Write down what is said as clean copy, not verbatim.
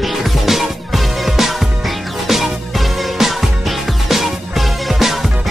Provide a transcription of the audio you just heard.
(no speech)